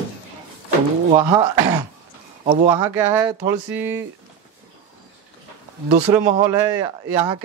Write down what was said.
अब वहाँ क्या है, थोड़ी सी दूसरे माहौल है, यहाँ के।